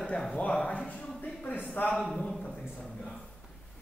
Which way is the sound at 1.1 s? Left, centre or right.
Left.